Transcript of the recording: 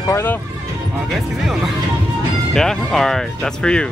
Car though? ¿Crees que sí o no? Yeah? All right, that's for you.